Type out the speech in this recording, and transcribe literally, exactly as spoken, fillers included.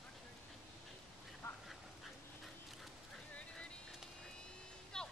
Ready, ready, ready, go!